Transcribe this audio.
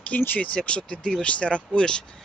Закінчується, якщо ти дивишся, рахуєш.